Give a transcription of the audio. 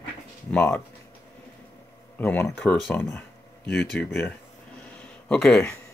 Mod. I don't want to curse on the YouTube here. Okay.